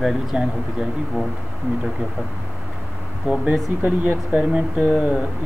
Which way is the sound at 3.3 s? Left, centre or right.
Right.